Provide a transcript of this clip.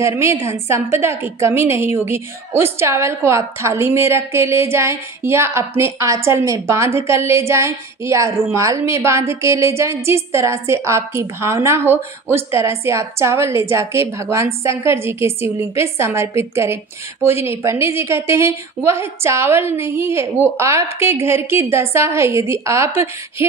घर में धन संपदा की कमी नहीं होगी। उस चावल को आप थाली में रख के ले जाएं या अपने आंचल में बांध कर ले जाएं या रुमाल में बांध के ले जाएं, जिस तरह से आपकी भावना हो उस तरह से आप चावल ले जाके भगवान शंकर जी के शिवलिंग पे समर्पित करें। पूजनीय पंडित जी कहते हैं वह चावल नहीं है, वो आपके घर की दशा है। यदि आप